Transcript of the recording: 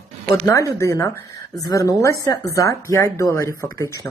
Одна людина звернулася за 5 доларів фактично.